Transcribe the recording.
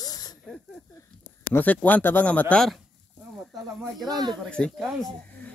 No sé cuántas van a matar. Van a matar la más grande para que alcance.